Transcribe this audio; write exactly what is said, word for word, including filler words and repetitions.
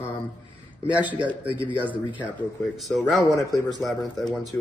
Um, let me actually get, give you guys the recap real quick. So round one, I played versus Labrynth. I won two.